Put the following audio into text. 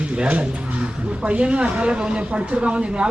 வேலை இல்லை. ஒரு பையனும் அதனால கொஞ்சம் படிச்சிருக்கான், கொஞ்சம் வேலை.